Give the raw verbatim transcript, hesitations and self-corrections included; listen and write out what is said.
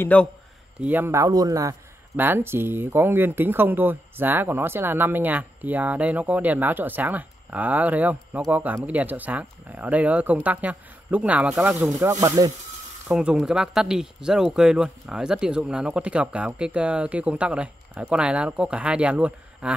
Đâu thì em báo luôn là bán chỉ có nguyên kính không thôi, giá của nó sẽ là năm mươi ngàn. Thì à, đây nó có đèn báo trợ sáng này. Đó, thấy không? Nó có cả một cái đèn trợ sáng. Đấy, ở đây nó công tắc nhá. Lúc nào mà các bác dùng thì các bác bật lên, không dùng thì các bác tắt đi, rất ok luôn. Đấy, rất tiện dụng là nó có tích hợp cả cái cái, cái công tắc ở đây. Đấy, con này là nó có cả hai đèn luôn. À.